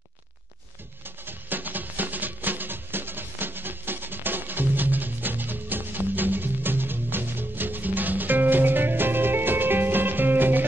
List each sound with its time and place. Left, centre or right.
1.0 s music: right